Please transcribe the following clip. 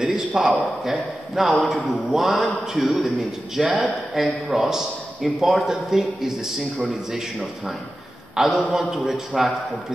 There is power, okay? Now I want you to do 1, 2, that means jab and cross. Important thing is the synchronization of time. I don't want to retract completely.